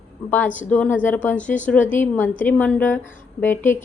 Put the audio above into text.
5/2025 रोजी मंत्रिमंडळ बैठकीत.